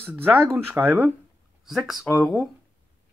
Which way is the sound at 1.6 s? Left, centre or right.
Centre.